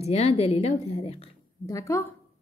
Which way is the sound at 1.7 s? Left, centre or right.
Centre.